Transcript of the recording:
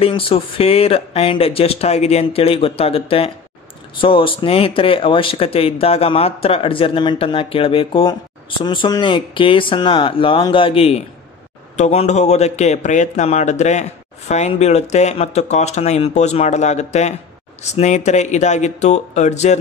Fair and just ಆಗಿದೆ ಅಂತೇಳಿ ಗೊತ್ತಾಗುತ್ತೆ. ಸೊ ಸ್ನೇಹಿತರೆ, ಅವಶ್ಯಕತೆ ಇದ್ದಾಗ ಮಾತ್ರ ಅಡ್ಜರ್ನ್ಮೆಂಟನ್ನು ಕೇಳಬೇಕು. ಸುಮ್ಮನೆ ಕೇಸನ್ನು ಲಾಂಗ್ ಆಗಿ ತಗೊಂಡು ಹೋಗೋದಕ್ಕೆ ಪ್ರಯತ್ನ ಮಾಡಿದ್ರೆ ಫೈನ್ ಬೀಳುತ್ತೆ ಮತ್ತು ಕಾಸ್ಟನ್ನು ಇಂಪೋಸ್ ಮಾಡಲಾಗುತ್ತೆ. ಸ್ನೇಹಿತರೆ, ಇದಾಗಿತ್ತು.